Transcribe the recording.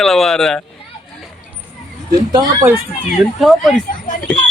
ವಾರ. ಎಂತ ಪರಿಸ್ಥಿತಿ, ಎಂತ ಪರಿಸ್ಥಿತಿ.